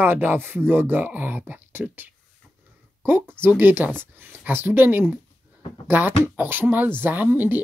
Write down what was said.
Dafür gearbeitet. Guck, so geht das. Hast du denn im Garten auch schon mal Samen in die